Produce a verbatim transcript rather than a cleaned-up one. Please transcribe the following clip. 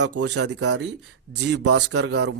కోశాధికారి జి భాస్కర్ గారు.